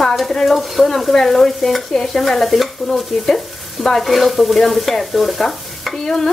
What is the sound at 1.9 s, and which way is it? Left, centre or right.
Stir, centre.